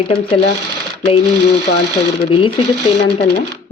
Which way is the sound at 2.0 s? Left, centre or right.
Left.